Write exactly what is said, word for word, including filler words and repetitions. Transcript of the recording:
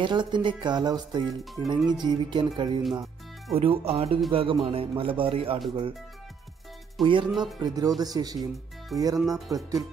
കേരളത്തിന്റെ കാലാവസ്ഥയിൽ ഇണങ്ങി ജീവിക്കാൻ കഴിയുന്ന ഒരു ആടുവിഭാഗമാണ് മലബാറി ആടുകൾ. ഉയർന്ന പ്രതിരോധശേഷിയും ഉയർന്ന പ്രത്യുൽപാദന.